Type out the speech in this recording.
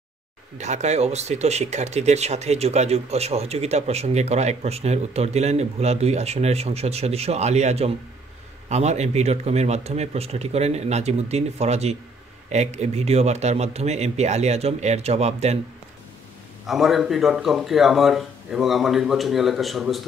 ঢাকায় অবস্থিত শিক্ষার্থীদের সাথে যোগাযোগ ও সহযোগিতা প্রসঙ্গে করা এক প্রশ্নের উত্তর দিলেন ভোলা ২ আসনের সংসদ সদস্য আলী আজম। আমার MP.com-এর মাধ্যমে প্রশ্নটি করেন নাজিমুদ্দিন ফরাজি। এক ভিডিও বার্তার মাধ্যমে এমপি আলী আজম এর জবাব দেন। আমার MP.comকে আমার এবং আমার নির্বাচনী এলাকার সর্বস্তরের।